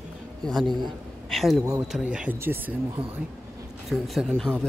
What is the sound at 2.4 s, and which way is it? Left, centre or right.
Speech, right.